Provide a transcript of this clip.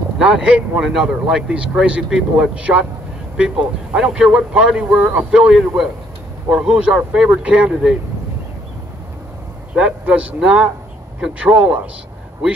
Not hate one another like these crazy people that shot people. I don't care what party we're affiliated with or who's our favorite candidate. That does not control us. We